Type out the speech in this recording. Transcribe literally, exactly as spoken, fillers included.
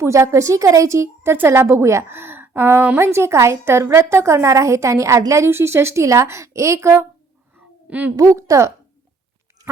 पूजा कशी करायची तर चला बघूया. म्हणजे काय, तर व्रत करणार आहे त्यांनी आदल्या दिवशी षष्टीला एक भुक्त.